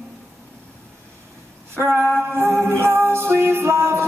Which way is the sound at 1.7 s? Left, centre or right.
Right.